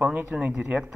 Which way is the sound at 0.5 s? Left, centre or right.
Right.